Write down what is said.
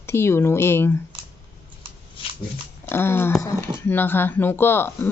ที่อยู่หนูเอง นะคะ หนูก็